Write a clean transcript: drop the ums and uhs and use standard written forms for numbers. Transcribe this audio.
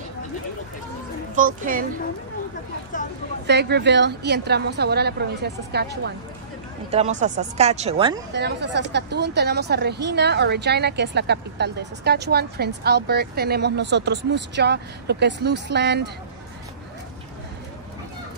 Vulcan, Vegreville y entramos ahora a la provincia de Saskatchewan. Entramos a Saskatchewan. Tenemos a Saskatoon, tenemos a Regina o Regina, que es la capital de Saskatchewan, Prince Albert, tenemos nosotros Moose Jaw, lo que es Luseland.